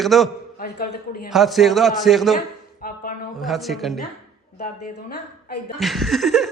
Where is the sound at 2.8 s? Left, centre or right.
Left.